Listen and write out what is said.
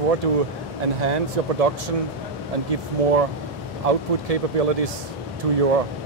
To enhance your production and give more output capabilities to your